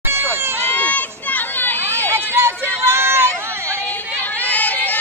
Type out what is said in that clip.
Let's go, 2-1!